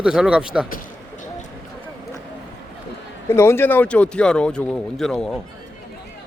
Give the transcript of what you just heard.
또 절로 갑시다. 근데 언제 나올지 어떻게 알아? 저거 언제 나와?